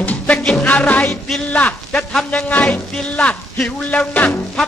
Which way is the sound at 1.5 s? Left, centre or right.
Left.